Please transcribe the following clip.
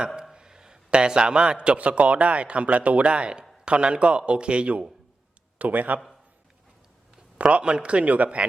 แต่สามารถจบสกอร์ได้ทำประตูได้ เท่านั้นก็โอเคอยู่ ถูกไหมครับ เพราะมันขึ้นอยู่กับแผน